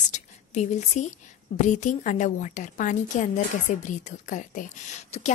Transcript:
We will see breathing under water, पानी के अंदर कैसे ब्रीथ करते हैं। तो क्या।